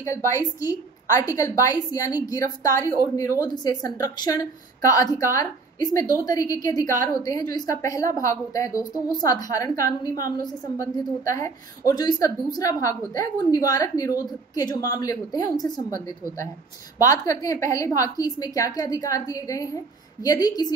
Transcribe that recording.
Article 22 की। Article 22 यानी गिरफ्तारी और निरोध से संरक्षण का अधिकार। इसमें दो तरीके के अधिकार होते हैं। जो इसका पहला भाग होता है दोस्तों वो साधारण कानूनी मामलों से संबंधित होता है और जो इसका दूसरा भाग होता है वो निवारक निरोध के जो मामले होते हैं उनसे संबंधित होता है। बात करते हैं पहले भाग की, इसमें क्या क्या अधिकार दिए गए हैं। यदि किसी